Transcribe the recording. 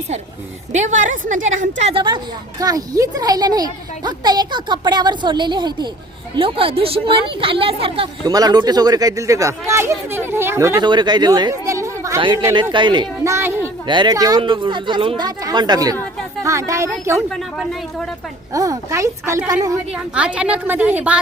Sir, बेवारस म्हणजे आमच्या जवळ काहीच राहिलं नाही, फक्त एका कपड्यावर सोडलेले आहे ते लोक, दुश्मनी काढल्यासारखं. तुम्हाला नोटीस वगैरे काही दिलते का? काहीच दिले नाही आम्हाला. नोटीस वगैरे काही दिलं नाही? नोटीस दिली नाही. सांगितले नाहीत, काही नाही? नाही. 4 डायरेक्ट येऊन बुलडोजर लावून दिवसाचा सुद्धा chance पण टाकले. हा, डायरेक्ट येऊन. पण नाही थोडं पण. काहीच कल्पना नाही. अचानक मध्ये हे.